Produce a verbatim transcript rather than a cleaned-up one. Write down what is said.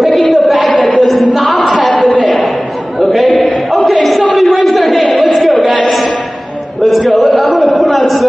Picking the bag that does not have the nail. Okay? Okay, somebody raise their hand. Let's go, guys. Let's go. I'm going to put on some.